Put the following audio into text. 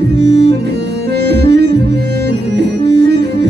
(no speech)